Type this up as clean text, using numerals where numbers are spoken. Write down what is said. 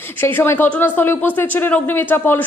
সেই সময় ঘটনাস্থলে উপস্থিত ছিলেন অগ্নিমিত্রা পাল।